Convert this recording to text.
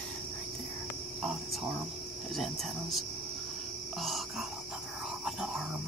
Right there. Oh, that's horrible. His antennas. Oh, God, another arm.